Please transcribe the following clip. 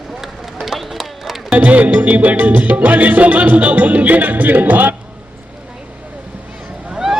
முடிவெடு வழி சுமந்த உன் இனத்தின்.